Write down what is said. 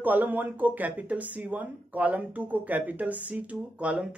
Column 1 को capital C1, column 2 को capital C2, column